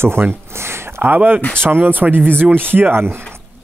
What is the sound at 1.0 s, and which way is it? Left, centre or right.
Speech, right.